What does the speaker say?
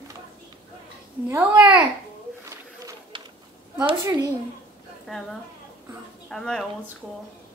Know her. What was her name? Emma. Oh. At my old school.